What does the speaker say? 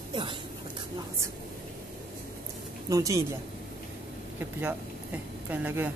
哎呦，好疼啊！我操！弄近一点，就比较，哎，给你来个。